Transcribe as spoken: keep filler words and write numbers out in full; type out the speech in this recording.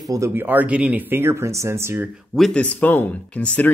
That we are getting a fingerprint sensor with this phone, considering